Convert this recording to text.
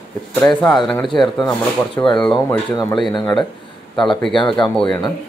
ഇത്രയും സാധനങ്ങൾ ചേർത്ത് നമ്മൾ കുറച്ച് വെള്ളവും ഒഴിച്ച് നമ്മൾ ഇതിനങ്ങോട്ട് തിളപ്പിക്കാൻ വെക്കാൻ പോവുകയാണ്.